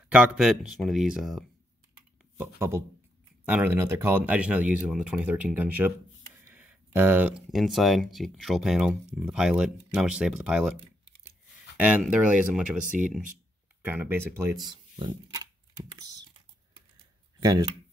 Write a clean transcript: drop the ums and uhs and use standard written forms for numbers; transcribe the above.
Cockpit, just one of these bubble, I don't really know what they're called. I just know they use them on the 2013 gunship. Inside, see control panel, and the pilot. Not much to say about the pilot. And there really isn't much of a seat, just kind of basic plates. But it's kind of just